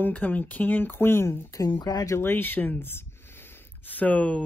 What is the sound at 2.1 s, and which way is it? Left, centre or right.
Speech, left.